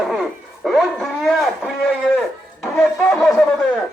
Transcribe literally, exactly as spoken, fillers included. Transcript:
ওই দুনিয়া দুনিয়া দুনিয়া তো পছন্দ।